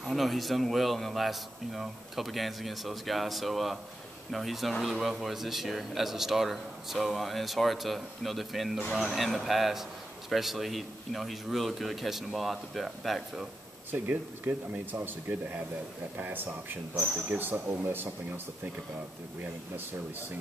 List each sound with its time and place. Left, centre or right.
0.0 s a man's voice: centre
13.9 s speech: right